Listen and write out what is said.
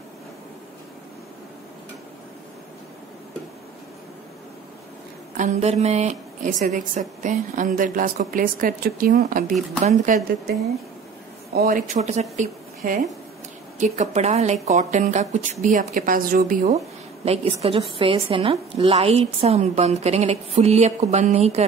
अंदर मैं ऐसे देख सकते हैं, अंदर ग्लास को प्लेस कर चुकी हूँ। अभी बंद कर देते हैं। और एक छोटा सा टिप है कि कपड़ा लाइक कॉटन का कुछ भी आपके पास जो भी हो, लाइक इसका जो फेस है ना लाइट सा हम बंद करेंगे, लाइक फुल्ली आपको बंद नहीं करना।